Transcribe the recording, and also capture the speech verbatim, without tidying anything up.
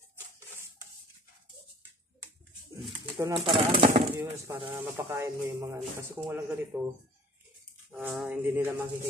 Ito lang paraan mga viewers para mapakain mo yung mga ano. Kasi kung walang ganito, uh, hindi nila makikita.